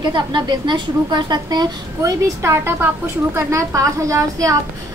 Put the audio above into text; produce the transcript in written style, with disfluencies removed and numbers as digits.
से अपना बिजनेस शुरू कर सकते हैं। कोई भी स्टार्टअप आपको शुरू करना है, 5,000 से आप।